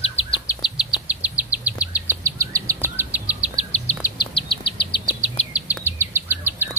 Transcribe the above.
(no speech)